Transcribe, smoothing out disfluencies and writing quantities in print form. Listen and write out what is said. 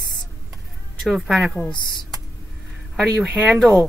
Two of Pentacles. How do you handle